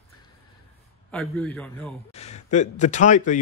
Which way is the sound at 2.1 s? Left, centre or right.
Centre.